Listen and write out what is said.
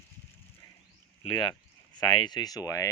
เลือกไซส์สวยๆ